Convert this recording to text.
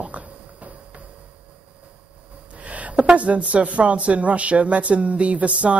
The presidents of France and Russia met in the Versailles.